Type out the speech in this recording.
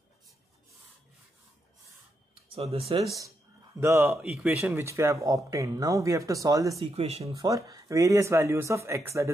So this is the equation which we have obtained. Now we have to solve this equation for various values of x, that